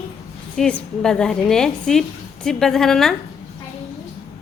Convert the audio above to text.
Chips বাজাহারি নে, chip chip বাজাহারা না।